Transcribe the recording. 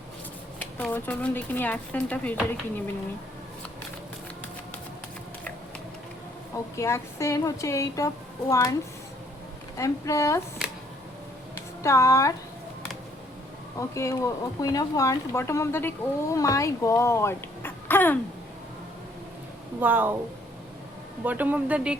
তো চলুন দেখে নিই অ্যাকশনটা ফিউচারে কী নেবেন উনি। ওকে, অ্যাকশন হচ্ছে Eight of Wands, Empress, Star, okay, Queen of Wands, bottom of the deck. Oh my God, wow, bottom of the deck.